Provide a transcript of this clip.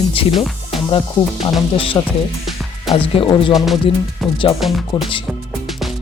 ছিল। আমরা খুব আনন্দের সাথে আজকে ওর জন্মদিন উদযাপন করছি।